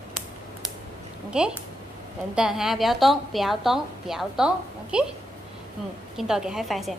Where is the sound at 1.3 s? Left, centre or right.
Centre.